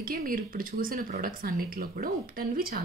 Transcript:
అందుకే మీరు ఇప్పుడు చూసిన ప్రొడక్ట్స్ అన్నిటిలో కూడా ఉబ్టన్వి చాలా.